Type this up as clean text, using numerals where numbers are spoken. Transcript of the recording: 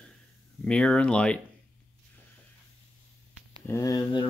Mirror and light. And then